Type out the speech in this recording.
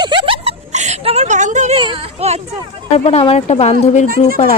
আমার বান্ধবী। ও আচ্ছা। তারপর আমার একটা বান্ধবীর গ্রুপ আর।